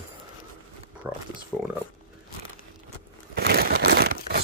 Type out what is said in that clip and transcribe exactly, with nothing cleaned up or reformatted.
Prop this phone up.